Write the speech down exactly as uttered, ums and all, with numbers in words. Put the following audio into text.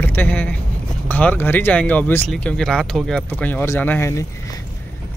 बढ़ते हैं घर, घर ही जाएंगे ऑब्वियसली, क्योंकि रात हो गया, अब तो कहीं और जाना है नहीं।